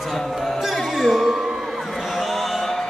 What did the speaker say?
Thank you.